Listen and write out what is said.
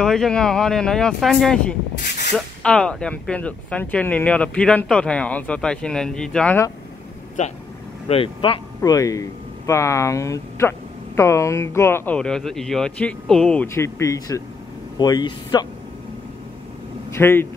回线看花莲的用3000型12两边组3006的皮蛋豆团红色带新人机这车在瑞芳站通过264197557 B 次回送7。